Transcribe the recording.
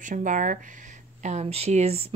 Bar. She is